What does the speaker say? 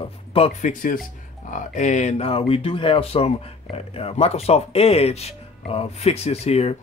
bug fixes, and we do have some Microsoft Edge fixes here.